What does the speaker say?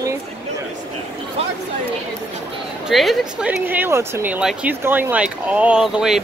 Dre is explaining Halo to me, like he's going like all the way.